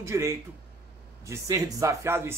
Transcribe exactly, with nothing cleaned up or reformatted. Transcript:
Direito de ser desafiado e